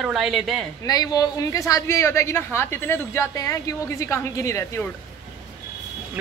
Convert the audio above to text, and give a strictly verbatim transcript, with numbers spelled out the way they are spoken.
उड़ा ही लेते हैं। नहीं, वो उनके साथ भी यही होता है कि ना हाथ इतने दुख जाते हैं कि वो किसी काम की नहीं रहती रोड।